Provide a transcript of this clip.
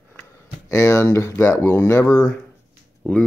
And that will never lose.